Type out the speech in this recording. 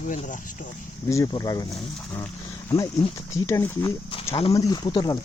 Store. Vijayapuram Raghavendra అన్న. ఇంత తీయటానికి చాలామందికి పూతలు రాలేదు.